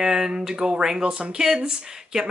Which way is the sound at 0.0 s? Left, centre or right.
Centre.